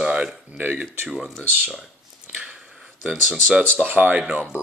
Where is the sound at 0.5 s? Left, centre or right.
Right.